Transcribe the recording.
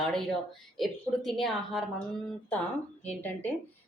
బాడీలో ఎప్పుడు తినే ఆహారం అంతా ఏంటంటే.